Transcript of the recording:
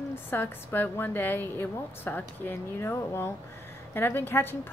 Sucks, but one day it won't suck, and you know it won't. And I've been catching